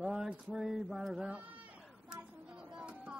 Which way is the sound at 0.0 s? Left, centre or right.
Centre.